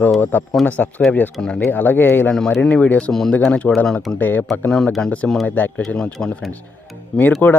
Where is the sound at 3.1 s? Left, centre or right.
Centre.